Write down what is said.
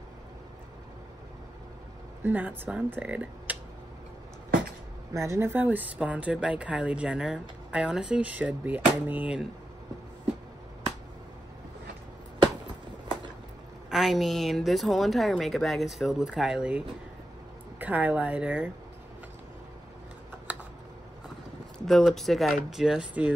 Not sponsored. Imagine if I was sponsored by Kylie Jenner. I honestly should be. I mean, this whole entire makeup bag is filled with Kylie. Kylighter. The lipstick I just used.